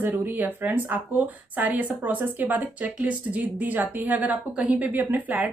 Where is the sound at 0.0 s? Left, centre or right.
Right.